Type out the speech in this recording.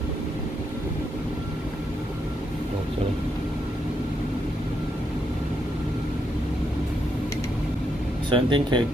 Oh, sorry. 上電池。